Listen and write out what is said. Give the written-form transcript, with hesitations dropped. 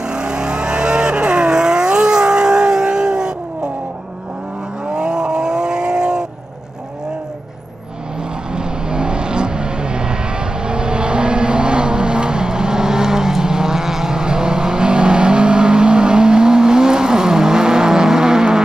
(no speech)